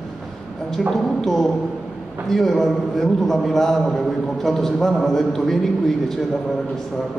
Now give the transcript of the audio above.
A un certo punto io ero venuto da Milano, che avevo incontrato Silvana, mi ha detto vieni qui che c'è da fare questa